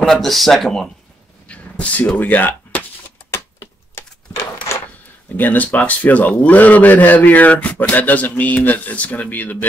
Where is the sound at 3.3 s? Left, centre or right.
Left.